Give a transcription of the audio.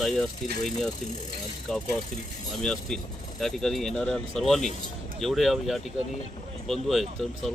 ताई असतील, बहिणी असतील, काकू असतील, मामी असतील, या ठिकाणी येणाऱ्या सर्वांनी जेवढे या ठिकाणी बंधू आहेत तर सर्व.